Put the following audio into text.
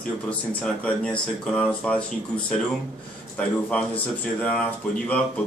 Prosince na Kladně se koná Noc válečníků 7, tak doufám, že se přijdete na nás podívat.